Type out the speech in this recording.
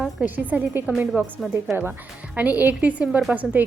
कशी झाली ते कमेंट बॉक्समध्ये कळवा. आणि 1 डिसेंबरपासून ते